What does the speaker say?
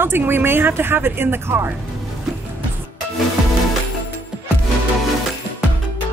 Melting, we may have to have it in the car.